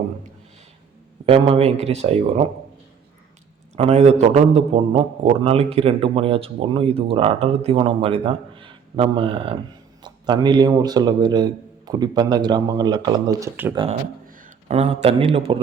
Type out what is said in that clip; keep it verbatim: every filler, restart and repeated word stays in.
வேகமாகவே increase ஆகி வரும். ஆனால் இதை தொடர்ந்து போடணும். ஒரு நாளைக்கு ரெண்டு முறையாச்சும் போடணும். இது ஒரு அடர் தீவனம் மாதிரி தான். நம்ம தண்ணிலேயும் ஒரு சில பேர் குறிப்பாக இந்த கிராமங்களில் கலந்து வச்சிட்ருக்காங்க. ஆனால் தண்ணியில் போடுறது.